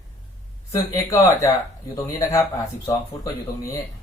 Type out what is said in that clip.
ซึ่ง x ก็จะอยู่ตรงนี้นะครับ12 ฟุตก็อยู่ตรงนี้